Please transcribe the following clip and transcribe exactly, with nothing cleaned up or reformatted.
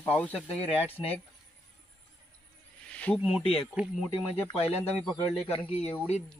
पाहू शकता की रॅट स्नेक खूप मोठी आहे, खूप मोठी. म्हणजे पहिल्यांदा मी पकडली, कारण की एवढी.